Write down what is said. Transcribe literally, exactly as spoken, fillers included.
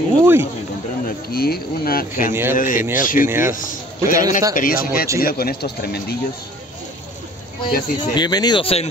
Uy. Estamos encontrando aquí una cantidad de Genial, genial, genial. Uy, también ¿Alguna experiencia que haya tenido con estos tremendillos? Pues Bienvenidos en